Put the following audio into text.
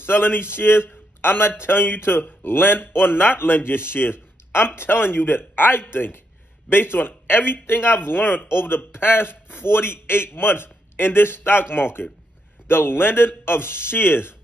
Sell any shares. I'm not telling you to lend or not lend your shares. I'm telling you that I think, based on everything I've learned over the past 48 months in this stock market, the lending of shares.